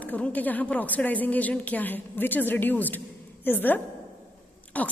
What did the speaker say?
करूं कि यहाँ पर ऑक्सीडाइजिंग एजेंट क्या है, which is reduced is the.